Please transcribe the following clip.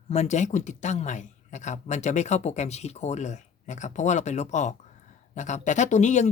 มันจะให้คุณติดตั้งใหม่นะครับ มันจะไม่เข้าโปรแกรม cheat code เลยนะครับ เพราะว่าเราไปลบออก นะครับ แต่ถ้าตัวนี้ยัง